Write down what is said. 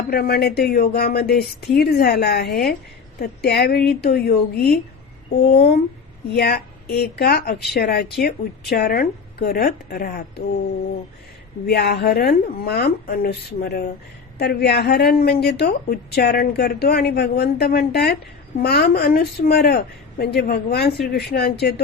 प्रमाणे तो योगामध्ये स्थिर झाला आहे, तर त्यावेळी तो योगी ओम या एका अक्षराचे उच्चारण करत राहतो. व्याहरन माम अनुस्मर. तर व्याहरण म्हणजे तो उच्चारण करतो आणि भगवंत म्हणतात माम अनुस्मर म्हणजे भगवान श्रीकृष्णांचे तो.